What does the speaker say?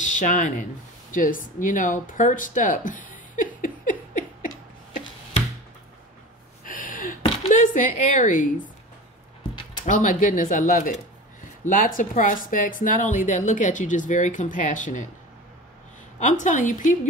Shining, just, you know, perched up. Listen, Aries. Oh my goodness, I love it. Lots of prospects. Not only that, look at you, just very compassionate. I'm telling you, people,